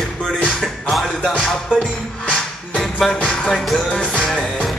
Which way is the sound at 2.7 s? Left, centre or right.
Centre.